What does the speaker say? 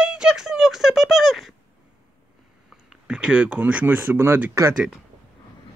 Yiyeceksin yoksa babalık. Bir kere konuşma üslubuna dikkat et.